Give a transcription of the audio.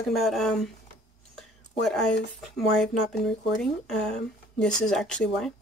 Talking about why I've not been recording. This is actually why.